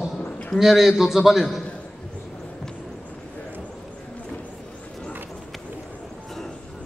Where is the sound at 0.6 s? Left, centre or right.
Centre.